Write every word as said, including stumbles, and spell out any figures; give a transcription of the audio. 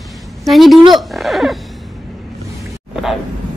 Nyanyi dulu.